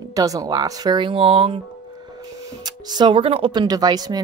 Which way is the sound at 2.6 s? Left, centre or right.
Centre.